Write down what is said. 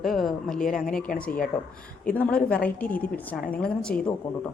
മല്ലിയില അങ്ങനെയൊക്കെയാണ് ചെയ്യുക കേട്ടോ. ഇത് നമ്മളൊരു വെറൈറ്റി രീതി പിടിച്ചാണ്. നിങ്ങളിങ്ങനെ ചെയ്ത് നോക്കൊണ്ട് കേട്ടോ.